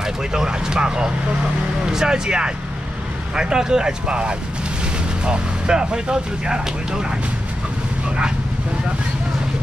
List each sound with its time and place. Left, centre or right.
0.0 s speech: centre